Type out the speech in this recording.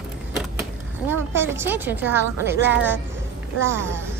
I never paid attention to how long it lasts.